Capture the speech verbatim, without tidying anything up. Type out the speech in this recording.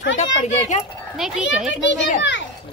छोटा पड़ गया क्या? नहीं ठीक है, एक नंबर है।